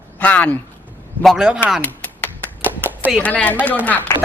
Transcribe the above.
ผ่าน บอกเลยว่าผ่าน 4 คะแนนไม่โดนหัก